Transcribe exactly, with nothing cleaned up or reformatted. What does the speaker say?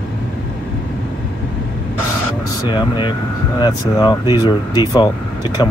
So let's see how many, that's uh, these are default to come.